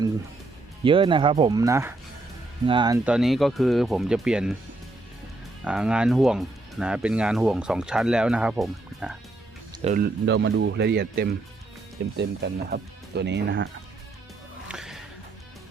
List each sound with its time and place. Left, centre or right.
0.9 s speech: centre
5.6 s speech: centre
9.7 s speech: right
14.7 s music: centre